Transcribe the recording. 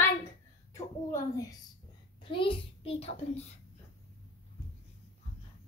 To all of this. Please speed up and.